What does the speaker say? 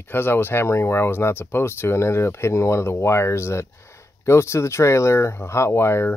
Because I was hammering where I was not supposed to and ended up hitting one of the wires that goes to the trailer, a hot wire.